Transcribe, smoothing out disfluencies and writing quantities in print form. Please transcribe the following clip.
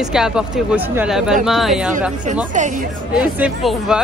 Ce qu'a apporté Rossignol à Balmain et inversement. Et c'est pour Vogue.